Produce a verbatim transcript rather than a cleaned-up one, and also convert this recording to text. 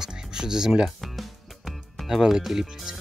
Що це земля? Гавелики ліпляться.